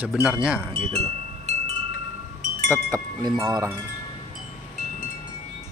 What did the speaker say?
Sebenarnya gitu loh. Tetap 5 orang.